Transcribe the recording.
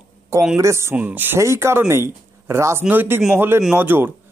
কংগ্রেস 0। সেই কারণেই রাজনৈতিক মহলের নজর।